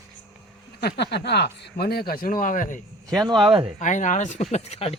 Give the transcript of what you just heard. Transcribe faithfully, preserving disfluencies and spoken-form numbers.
ના, મને એક હસણું આવે છે. શેનું આવે છે? આઈને આળસ નથી કાઢી.